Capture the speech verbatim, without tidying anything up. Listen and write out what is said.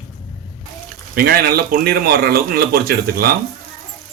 வெங்காயம் நல்லா பொன்னிறமாக வர்ற அளவுக்கு நல்லா பொரிச்சு எடுத்துக்கலாம்.